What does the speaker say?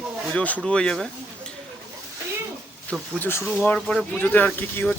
পুজো শুরু হয়ে যাবে। তো পুজো শুরু হওয়ার পরে পুজোতে আর কি কি হচ্ছে।